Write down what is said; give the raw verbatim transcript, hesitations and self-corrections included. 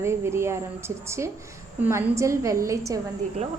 விரிய ஆரம்பிச்சிருச்சு. மஞ்சள் வெள்ளை செவ்வந்திகளும்.